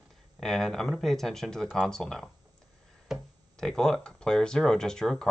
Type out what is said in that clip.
And I'm going to pay attention to the console now. Take a look. Player 0 just drew a card.